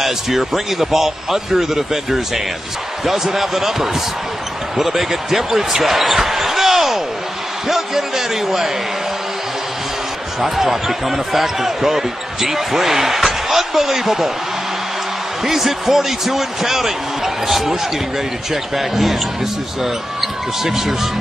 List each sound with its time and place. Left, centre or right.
0.0 s speech: centre
10.4 s speech: centre
15.4 s speech: centre